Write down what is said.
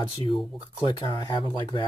You click on, have it like that.